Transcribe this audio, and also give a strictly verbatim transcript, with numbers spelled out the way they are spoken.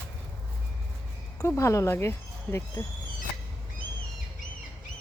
খুব ভালো লাগে দেখতে।